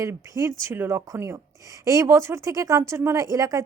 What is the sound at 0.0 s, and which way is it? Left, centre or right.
Speech, right.